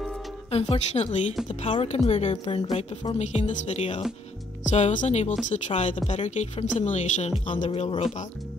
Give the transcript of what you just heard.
Unfortunately, the power converter burned right before making this video, so I was unable to try the better gait from simulation on the real robot.